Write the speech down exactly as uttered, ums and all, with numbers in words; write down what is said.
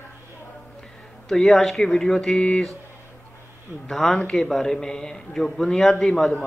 तो ये आज की वीडियो थी धान के बारे में जो बुनियादी मालूमात।